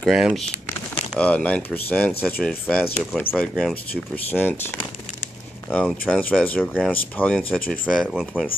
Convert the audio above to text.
Grams, 9%, saturated fat 0.5 grams, 2%, trans fat 0 grams, polyunsaturated fat 1.5.